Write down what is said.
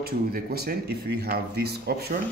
To the question, if we have this option.